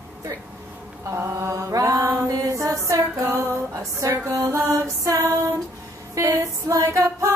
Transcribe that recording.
3. Around is a circle, a circle of sound, fits like a